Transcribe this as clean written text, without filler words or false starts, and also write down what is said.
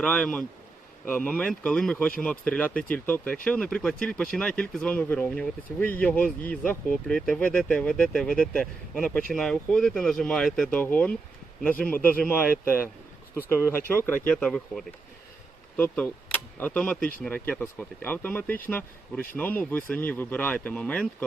Вибираємо момент, коли ми хочемо обстріляти ціль. Тобто, якщо, наприклад, ціль починає тільки з вами вировнюватися, ви її захоплюєте, ведете, ведете, ведете, вона починає уходити, нажимаєте догон, дожимаєте спусковий гачок, ракета виходить. Тобто автоматично ракета сходить автоматично, в ручному ви самі вибираєте момент,